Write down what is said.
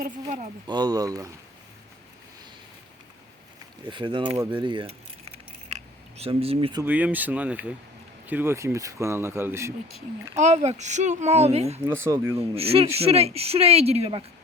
Tarafı var abi. Allah Allah. Efe'den al haberi ya. Sen bizim YouTube'u yemişsin lan Efe. Gir bakayım YouTube kanalına kardeşim. Bakayım ya. Abi bak şu mavi. Hı, nasıl alıyordun bunu? Evin içine mi? Şuraya giriyor bak.